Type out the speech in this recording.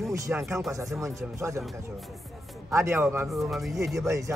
Wohyia nka nkwasasɛm nkyerɛ me so asɛm ka kyerɛ wo. Adeɛ a wɔma me yie die ba yɛ sɛ.